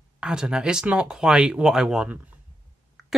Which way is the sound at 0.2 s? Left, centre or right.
Centre.